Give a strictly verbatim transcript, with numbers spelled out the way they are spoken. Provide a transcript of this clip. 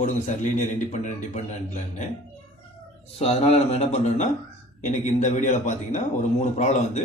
போடுங்க sir linear independent டிபெண்ட்லன்னு. So அதனால் நம்ம என்ன பண்ணுறோம்னா, எனக்கு இந்த வீடியோவில் பார்த்தீங்கன்னா ஒரு மூணு ப்ராப்ளம் வந்து.